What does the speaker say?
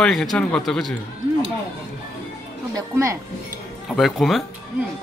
괜찮은 것 같다, 그지? 음. 이거 매콤해. 아, 매콤해? 응.